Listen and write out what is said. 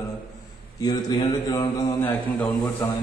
ഈ ഒരു 300 കിലോമീറ്റർ എന്ന് പറഞ്ഞാൽ ആക്ടിങ് ഡൗൺവേർഡ്സ് ആണ്.